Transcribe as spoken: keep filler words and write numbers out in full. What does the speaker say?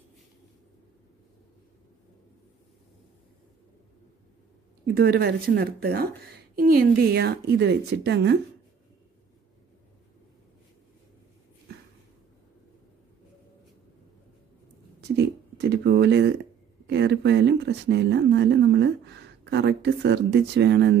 ഇതുവരെ വരച്ച് നിർത്തുക. ഇനി എന്ത് ചെയ്യുക, ഇത് വെച്ചിട്ട് അങ്ങ് ഇച്ചിരി ഇച്ചിരി പോലെ ഇത് കയറിപ്പോയാലും പ്രശ്നമില്ല. എന്നാലും നമ്മൾ കറക്റ്റ് ശ്രദ്ധിച്ച് വേണം.